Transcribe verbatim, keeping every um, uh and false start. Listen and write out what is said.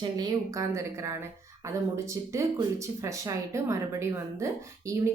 கிச்சன்லேயே உட்கார்ந்து இருக்கிறான்னு. அதை முடிச்சுட்டு குளித்து ஃப்ரெஷ் ஆகிட்டு மறுபடியும் வந்து ஈவினிங்.